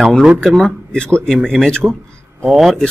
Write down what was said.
Download करना इसको, image को, और।